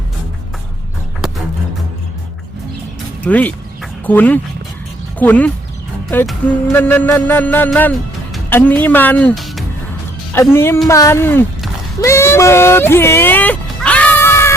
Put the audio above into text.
เฮ้ย ขุน ขุน เอ้ยนั่นนั่นนั่นนั่นนั่นนั่นอันนี้มัน มือผีอ้า